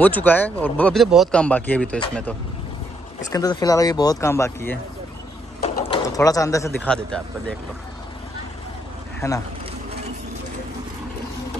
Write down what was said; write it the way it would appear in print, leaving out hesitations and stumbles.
हो चुका है और अभी तो बहुत काम बाकी है, अभी तो इसमें तो इसके अंदर तो फिलहाल अभी बहुत काम बाकी है। तो थोड़ा सा अंदर से दिखा देते हैं आपको, देख लो, है ना।